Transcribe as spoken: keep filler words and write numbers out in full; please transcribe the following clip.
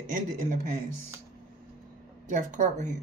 Ended in the past. Death card right here.